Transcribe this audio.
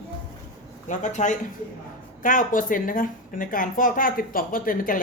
เราก็ใช้ 9%นะคะในการฟอกถ้า 12%มันจะ